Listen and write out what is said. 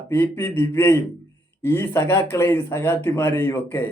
PP ദിവ്യയും ഈ സഖാക്കളെയും സഖാത്തിമാരെയും ഒക്കെ.